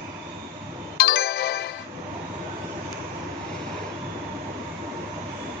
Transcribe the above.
(no speech)